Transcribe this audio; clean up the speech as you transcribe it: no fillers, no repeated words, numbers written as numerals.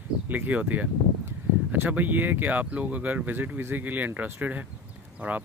लिखी होती है। अच्छा भाई, ये है कि आप लोग अगर विज़िट वीज़े के लिए इंटरेस्टेड हैं और आप।